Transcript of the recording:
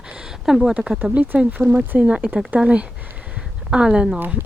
Tam była taka tablica informacyjna i tak dalej. Ale no.